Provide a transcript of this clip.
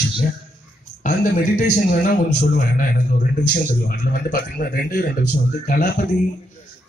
அந்த மெடிடேஷன் வேணா கொஞ்சம் சொல்லுவேன். ஏன்னா எனக்கு ஒரு ரெண்டு விஷயம் தெரியும். அதில் வந்து பார்த்தீங்கன்னா ரெண்டே ரெண்டு விஷயம் வந்து கலாபதி.